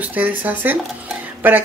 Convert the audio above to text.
Ustedes hacen para